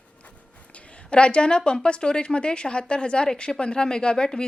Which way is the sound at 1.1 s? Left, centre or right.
Left.